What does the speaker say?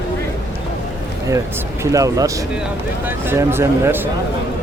Evet, pilavlar, zemzemler.